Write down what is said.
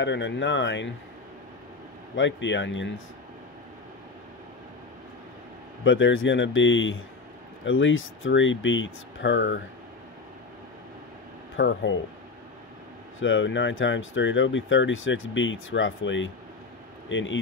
Pattern of 9, like the onions, but there's going to be at least 3 beets per hole. So 9 times 3, there'll be 36 beets roughly in each.